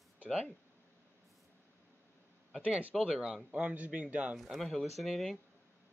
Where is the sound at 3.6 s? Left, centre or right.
Right.